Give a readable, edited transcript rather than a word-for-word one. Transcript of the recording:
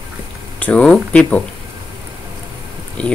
To people.